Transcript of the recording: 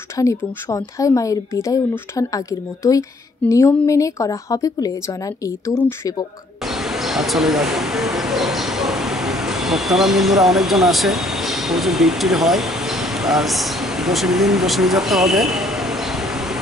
অনুষ্ঠান এবং সন্ধ্যায় মায়ের বিদায় অনুষ্ঠান আগের মতোই নিয়ম মেনে করা হবে বলে জানান এই তরুণ সেবক। আর চলে যাবে। ভক্তরা বন্ধুরা অনেকজন আসে, প্রচুর ভিড় টিড় হয়। আর দশমী দিন দশমী যাত্রা হবে।